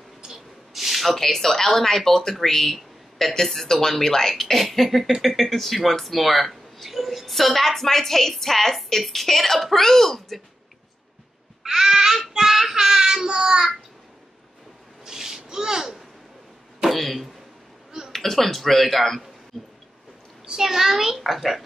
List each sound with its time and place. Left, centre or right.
0.3 s rub: centre
1.2 s a woman's voice: centre
11.6 s child singing: centre
15.0 s a sound: centre
15.4 s a child's voice: right
16.9 s a woman's voice: centre
19.5 s a sound: centre
20.5 s a child's voice: centre